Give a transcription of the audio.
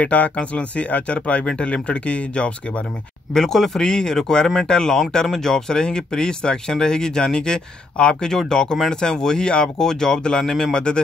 Data consultancy HR private limited की jobs के बारे में। बिल्कुल फ्री रिक्वायरमेंट है, long term jobs रहेंगी, प्री सिलेक्शन रहेगी, यानी कि आपके जो डॉक्यूमेंट्स हैं वही आपको जॉब दिलाने में मदद।